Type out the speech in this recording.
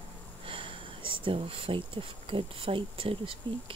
Still fight the good fight, so to speak.